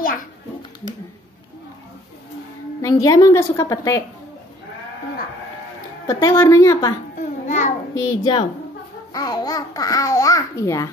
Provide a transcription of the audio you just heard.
Ya. Neng Jia emang nggak suka pete? Enggak. Pete warnanya apa? Enggak. Hijau. Ayah ke ayah. Iya.